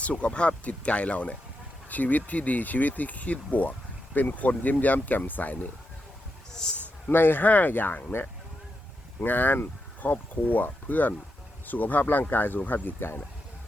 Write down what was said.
สุขภาพจิตใจเราเนี่ย ชีวิตที่ดีชีวิตที่คิดบวก เป็นคนยิ้มแย้มแจ่มใสนี่ ใน5อย่างเนี่ย งานครอบครัวเพื่อนสุขภาพร่างกายสุขภาพจิตใจเนี่ย